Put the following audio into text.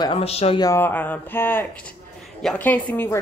I'm gonna show y'all I unpacked. Y'all can't see me right.